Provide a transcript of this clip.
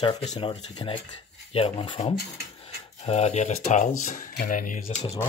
Surface in order to connect the other one from the other tiles, and then use this as well.